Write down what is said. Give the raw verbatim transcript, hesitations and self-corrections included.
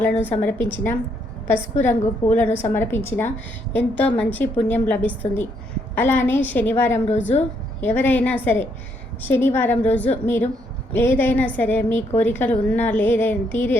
సమర్పించిన, పసుపు రంగు పూలను సమర్పించిన ఎంతో మంచి పుణ్యం లభిస్తుంది. అలానే శనివారం రోజు ఎవరైనా సరే, శనివారం రోజు మీరు ఏదైనా సరే మీ కోరికలు ఉన్నా లేదైనా తీరి.